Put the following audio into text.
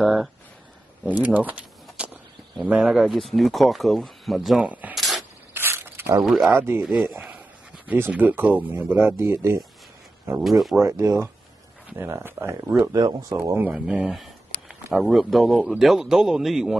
And you know, and man, I gotta get some new car cover. My junk. I did that. This some good cover, man, but I did that. I ripped right there. Then I ripped that one. So I'm like, man, I ripped Dolo. Dolo need one.